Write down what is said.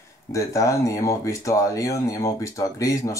de tal, ni hemos visto a Leon, ni hemos visto a Chris, no.